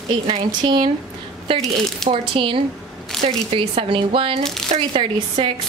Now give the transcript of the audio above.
8.19, 38.14, 33.71, 3.36.